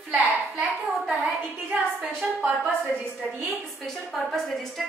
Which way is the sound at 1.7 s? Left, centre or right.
Centre.